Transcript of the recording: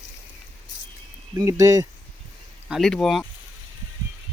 பிடுங்கிட்டு அள்ளிட்டு போவோம்.